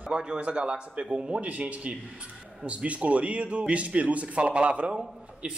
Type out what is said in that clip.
Guardiões da Galáxia pegou um monte de gente que... Uns bichos coloridos, bicho de pelúcia que fala palavrão, e